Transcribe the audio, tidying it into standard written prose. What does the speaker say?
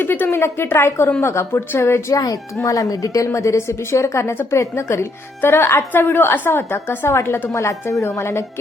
Recipe तुम्ही नक्की try करून बघा. पुढच्या वेळेस जे आहे तुम्हाला मी डिटेलमध्ये रेसिपी शेअर करण्याचा प्रयत्न करील. तर आजचा व्हिडिओ असा होता. कसा वाटला तुम्हाला आजचा व्हिडिओ मला नक्की.